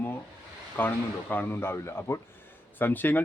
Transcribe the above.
കാണുന്നുണ്ടോ? കാണുന്നുണ്ടാവില്ല. അപ്പോൾ സംശയങ്ങൾ.